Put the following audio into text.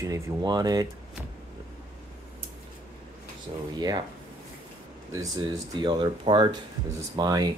If you want it. So yeah, this is the other part. This is my